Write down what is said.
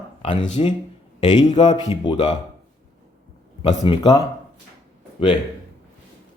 아니지. A가 B보다. 맞습니까? 왜?